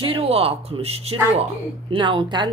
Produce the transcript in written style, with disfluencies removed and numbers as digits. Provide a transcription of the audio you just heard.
Tira o óculos, tira o óculos. Não, tá.